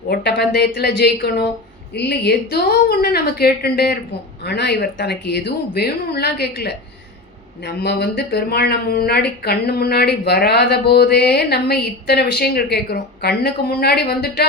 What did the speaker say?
ஓட்டப்பந்தயத்தில் ஜெயிக்கணும், இல்லை ஏதோ ஒன்று நம்ம கேட்டுட்டே இருப்போம். ஆனால் இவர் தனக்கு எதுவும் வேணும்லாம் கேட்கல. நம்ம வந்து பெருமாள் நம்ம முன்னாடி கண்ணு முன்னாடி வராத போதே நம்ம இத்தனை விஷயங்கள் கேட்குறோம். கண்ணுக்கு முன்னாடி வந்துட்டா.